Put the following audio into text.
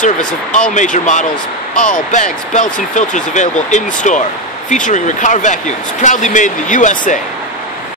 Service of all major models, all bags, belts, and filters available in store. Featuring Riccar vacuums, proudly made in the USA.